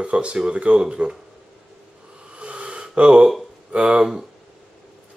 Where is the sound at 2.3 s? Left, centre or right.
Right.